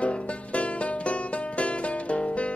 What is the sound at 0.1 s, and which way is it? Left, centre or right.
Music, left.